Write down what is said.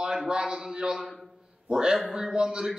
Rather than the other. For everyone that